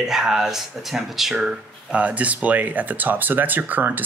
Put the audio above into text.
It has a temperature display at the top. So that's your current.